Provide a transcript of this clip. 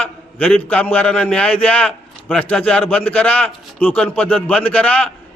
गरीब कामगारांना न्याय द्या, भ्रष्टाचार बंद करा, टोकन पद्धत बंद करा.